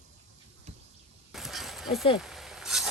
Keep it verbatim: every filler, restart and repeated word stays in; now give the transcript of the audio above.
এসে।